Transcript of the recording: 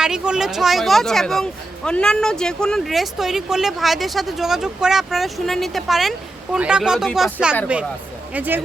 শাড়ি করলে 6 গজ এবং অন্যান্য যে কোনো ড্রেস তৈরি করলে ভাইদের সাথে যোগাযোগ করে আপনারা শুনে নিতে পারেন কোনটা কত গজ লাগবে। যে।